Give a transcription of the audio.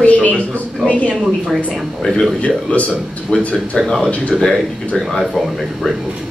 Making a movie, for example. Yeah, listen, with technology today, you can take an iPhone and make a great movie.